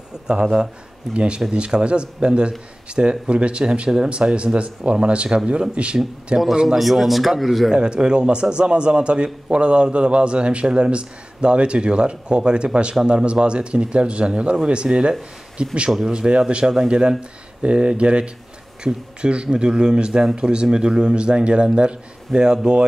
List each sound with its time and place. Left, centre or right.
0.3 s a man's voice: right
6.8 s speech: centre
7.7 s a man's voice: right